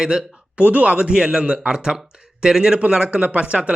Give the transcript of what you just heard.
പൊതു അവധിയല്ലെന്ന് അർത്ഥം. തെരഞ്ഞെടുപ്പ് നടക്കുന്ന പശ്ചാത്തലത്തിൽ.